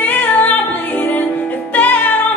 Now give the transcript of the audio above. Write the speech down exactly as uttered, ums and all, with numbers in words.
I'm bleeding. If that